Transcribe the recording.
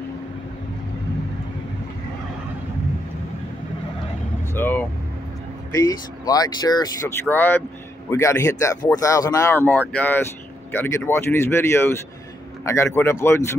So, peace, like, share, subscribe. We got to hit that 4,000 hour mark, guys. Got to get to watching these videos. I got to quit uploading some.